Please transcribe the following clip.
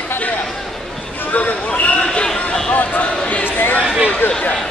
Really good, yeah.